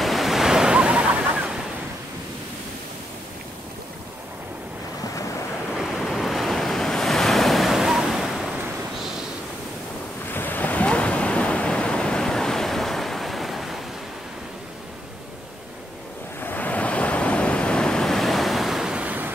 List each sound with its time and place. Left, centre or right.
0.0 s waves: centre; by 1.7 s right
5.7 s waves: centre
10.3 s waves: left
10.9 s waves: left; by 13.7 s centre
16.4 s waves: left; by 18.9 s centre